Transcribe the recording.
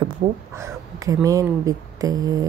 الحبوب، وكمان.